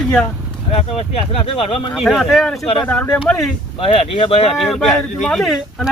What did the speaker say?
ગયા. અરે આ તો વસ્તી હાથે હાથે વાઢવા માંડી છે. હાથે હાથે અને શું દારૂડિયા મળી. 2 2.5 2 2.5 2 રૂપિયા મળી અને.